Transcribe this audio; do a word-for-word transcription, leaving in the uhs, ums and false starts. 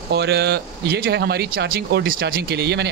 और ये जो है हमारी चार्जिंग और डिस्चार्जिंग के लिए, ये मैंने।